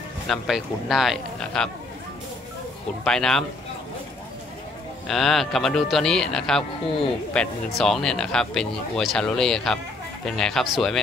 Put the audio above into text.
นำไปขุนได้นะครับ ขุนปลายน้ำ กลับมาดูตัวนี้นะครับ คู่ 82,000เนี่ยนะครับ เป็นวัวชาโลเล่ครับ เป็นไงครับสวยไหม